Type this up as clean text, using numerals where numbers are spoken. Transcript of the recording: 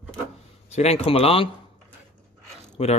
So we then come along with our